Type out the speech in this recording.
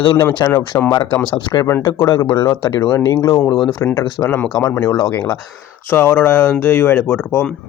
அதுக்கு நம்ம channel option மறக்காமல் சப்ஸ்கிரைப் பண்ணிட்டு கூட பெல்ல தட்டி விடுங்க. நீங்களும் உங்களுக்கு வந்து ஃப்ரெண்ட் ரெக்வஸ்ட் வேணால் நம்ம கமெண்ட் பண்ணி விடலாம், ஓகேங்களா? ஸோ அவரோட வந்து யூஐடி போட்டிருப்போம்.